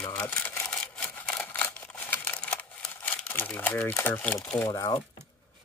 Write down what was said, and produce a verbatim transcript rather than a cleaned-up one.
Not. I'm gonna be very careful to pull it out.